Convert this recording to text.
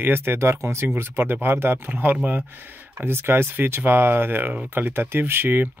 Este doar cu un singur suport de pahar, dar până la urmă am zis că hai să fie ceva calitativ și